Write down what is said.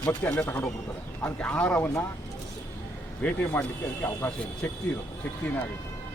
ಮತ್ತೆ ಅಲ್ಲೇ ತಗೊಂಡೋಗ್ಬಿಡ್ತಾರೆ. ಅದಕ್ಕೆ ಆಹಾರವನ್ನು ಬೇಟೆ ಮಾಡಲಿಕ್ಕೆ ಅದಕ್ಕೆ ಅವಕಾಶ ಇಲ್ಲ, ಶಕ್ತಿ ಇರುತ್ತೆ, ಶಕ್ತಿನೇ ಆಗುತ್ತೆ.